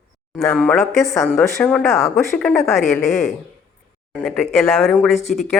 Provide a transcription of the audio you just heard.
നമ്മളൊക്കെ സന്തോഷം കൊണ്ട് ആഘോഷിക്കേണ്ട കാര്യമല്ലേ? എന്നിട്ട് എല്ലാവരും കൂടി ചിരിക്കാൻ.